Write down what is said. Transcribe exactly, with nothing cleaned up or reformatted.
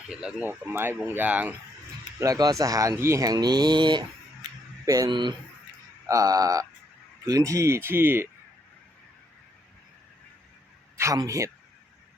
เห็ดละโงกกับไม้วงยาง แล้วก็สถานที่แห่งนี้ เป็น อ่า พื้นที่ที่ ทำเห็ด